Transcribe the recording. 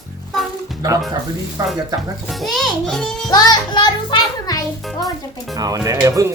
ต้อง ระวังจับไปดิเป้าอย่าจับนะสกปรก นี่นี่นี่รอดูไส้ข้างในว่ามันจะเป็น เอาเนี่ยอย่าเพิ่ง